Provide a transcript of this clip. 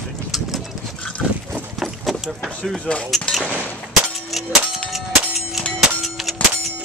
Except for Souza.